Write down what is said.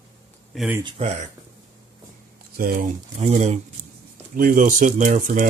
in each pack. So I'm going to leave those sitting there for now.